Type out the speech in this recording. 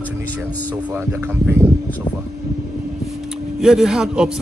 Tunisians so far, their campaign so far? Yeah, they had ups.